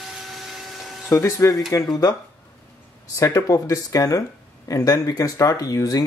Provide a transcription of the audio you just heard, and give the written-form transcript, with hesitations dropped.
So this way we can do the setup of this scanner and then we can start using.